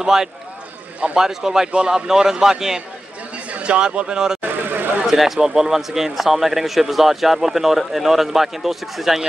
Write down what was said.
Wide, umpire call wide ball. अब 9 run बाकी हैं, 4 बॉल पे 9 run. Next ball, ball once again सामना करेंगे शोएब बुज़दार। 4 बॉल पे 9 रन बाकी हैं, 2 सिक्स चाहिए।